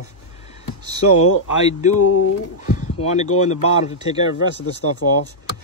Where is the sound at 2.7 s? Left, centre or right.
Centre.